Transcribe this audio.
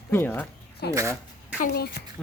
นี่เหรอ นี่เหรอ คันนี้